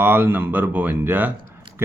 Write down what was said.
Number 52۔